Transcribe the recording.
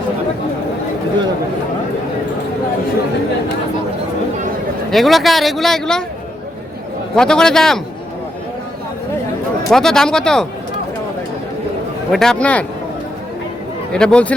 এগুলা কার? এগুলা এগুলা কত করে দাম? কত দাম কত? ওইটা আপনার? এটা বলছিলেন।